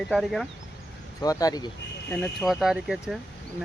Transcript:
કઈ તારીખે? 6 તારીખે. એને 6 તારીખે છે. અને.